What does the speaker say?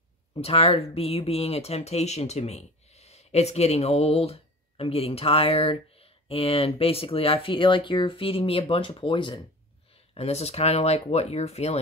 I'm tired of you being a temptation to me. It's getting old. I'm getting tired. And basically, I feel like you're feeding me a bunch of poison. And this is kind of like what you're feeling.